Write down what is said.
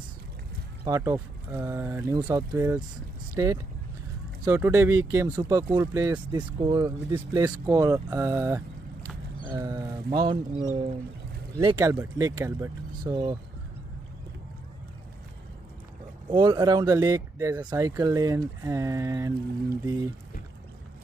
Part of New South Wales state. So today we came super cool place. This place called Mount Lake Albert. Lake Albert. So all around the lake there's a cycle lane and the